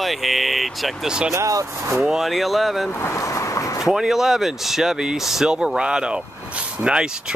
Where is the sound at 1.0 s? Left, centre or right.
Centre.